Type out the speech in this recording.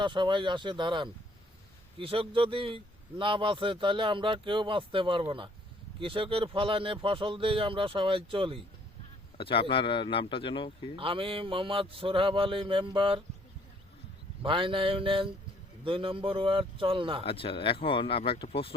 সবাই আসে দাঁড়ান। কৃষক যদি না বাঁচে তাহলে আমরা কেউ বাঁচতে পারবো না। কৃষকের ফলানে ফসল দিয়ে আমরা সবাই চলি। আচ্ছা, আপনার নামটা যেন কি? আমি মোহাম্মদ সোহরাব আলী মেম্বার, ভাইনা ইউনিয়ন, 2 নম্বর ওয়ার্ড, চলনা। আচ্ছা, এখন আমরা একটা প্রশ্ন।